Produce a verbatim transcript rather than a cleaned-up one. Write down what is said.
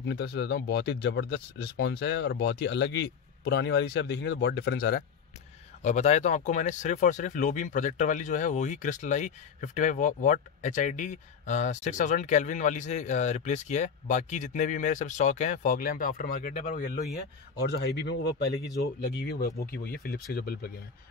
अपनी तरफ से बताता हूँ, बहुत ही ज़बरदस्त रिस्पॉन्स है और बहुत ही अलग ही पुरानी वाली से आप देखेंगे तो बहुत डिफरेंस आ रहा है। और बताया तो आपको मैंने सिर्फ और सिर्फ low beam projector वाली जो है वही क्रिस्टलाई fifty five watt H I D six thousand kelvin वाली से रिप्लेस किया है। बाकी जितने भी मेरे सब स्टॉक हैं fog lamp after market है, पर वो येलो ही है, और जो हाई बीम है वो पहले की जो लगी हुई है वो की वही है, फिलिप्स के जो बल्ब लगे हुए हैं।